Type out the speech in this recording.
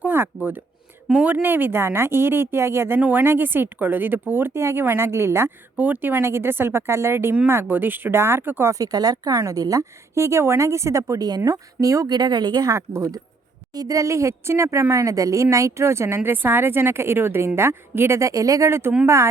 ಹಾಕ್ಬೋದು. ಮೂರನೇ ವಿಧಾನ ಈ ರೀತಿಯಾಗಿ ಅದನ್ನು ಒಣಗಿಸಿ ಇಟ್ಕೊಳ್ಳೋದು. ಇದು ಪೂರ್ತಿಯಾಗಿ ಒಣಗಲಿಲ್ಲ, ಪೂರ್ತಿ ಒಣಗಿದರೆ ಸ್ವಲ್ಪ ಕಲರ್ ಡಿಮ್ ಆಗ್ಬೋದು, ಇಷ್ಟು dark coffee colour ಕಾಣೋದಿಲ್ಲ. ಹೀಗೆ ಒಣಗಿಸಿದ ಪುಡಿಯನ್ನು ನೀವು ಗಿಡಗಳಿಗೆ ಹಾಕಬಹುದು. ಇದರಲ್ಲಿ ಹೆಚ್ಚಿನ ಪ್ರಮಾಣದಲ್ಲಿ ನೈಟ್ರೋಜನ್ ಅಂದರೆ ಸಾರಜನಕ ಇರುವುದರಿಂದ ಗಿಡದ ಎಲೆಗಳು ತುಂಬ.